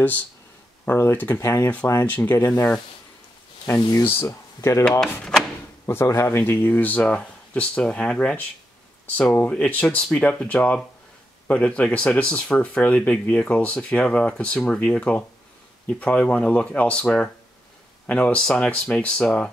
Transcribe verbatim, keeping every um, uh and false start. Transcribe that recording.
Or like the companion flange, and get in there and use get it off without having to use uh, just a hand wrench. So it should speed up the job, but it, like I said, this is for fairly big vehicles. If you have a consumer vehicle, you probably want to look elsewhere. I know Sunnex makes uh,